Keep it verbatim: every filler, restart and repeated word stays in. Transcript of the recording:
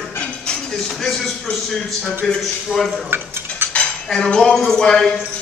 His business pursuits have been extraordinary. And along the way,